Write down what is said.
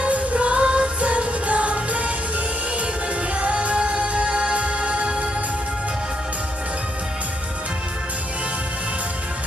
ร้องทำนองเพลงนี้เหมือนกัน